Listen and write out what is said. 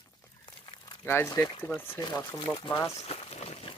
গাছ দেখতে পাচ্ছেন অসম্ভব মাছ।